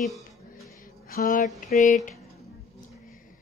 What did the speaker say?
Heart rate.